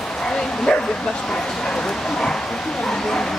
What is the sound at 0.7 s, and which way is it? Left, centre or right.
Bow-wow, centre.